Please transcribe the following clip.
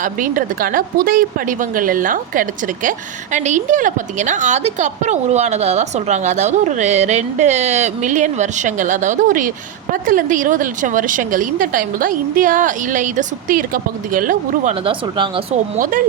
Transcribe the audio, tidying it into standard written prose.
அப்படின்றதுக்கான புதை படிவங்கள் எல்லாம் கிடச்சிருக்கு. அண்ட் இந்தியாவில் பார்த்தீங்கன்னா அதுக்கப்புறம் உருவானதாக தான் சொல்கிறாங்க. அதாவது ஒரு 2 மில்லியன் வருஷங்கள், அதாவது ஒரு 10லேருந்து 20 லட்சம் வருஷங்கள் இந்த டைமில் தான் இந்தியா இல்லை இதை சுற்றி இருக்க பகுதிகளில் உருவானதாக சொல்கிறாங்க. ஸோ முதல்